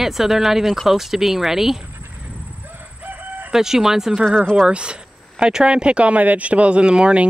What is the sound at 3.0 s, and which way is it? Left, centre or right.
Crowing, right.